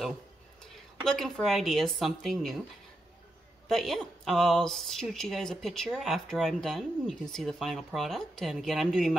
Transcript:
So looking for ideas, something new. But yeah, I'll shoot you guys a picture after I'm done. You can see the final product. And again, I'm doing